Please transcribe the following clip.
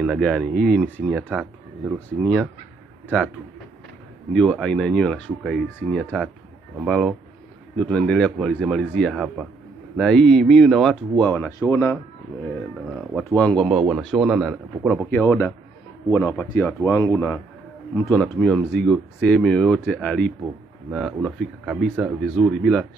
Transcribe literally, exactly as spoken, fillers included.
Aina gani? Hii ni sinia tatu, ndio sinia tatu ndio aina yenyewe la shuka hili sinia tatu ambalo ndio tunaendelea kumalizia malizia hapa. Na hii mimi na watu huwa wanashona eh, na watu wangu ambao huwa wanashona, na napokuwa napokea oda huwa nawapatia watu wangu, na mtu anatumia mzigo sehemu yoyote alipo na unafika kabisa vizuri bila.